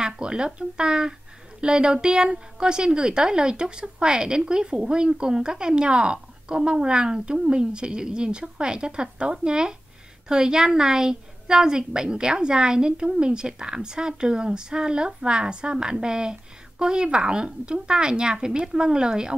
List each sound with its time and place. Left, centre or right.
0.0 s a woman's voice: centre